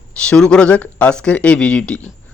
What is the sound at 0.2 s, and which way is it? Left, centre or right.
A man's voice, centre.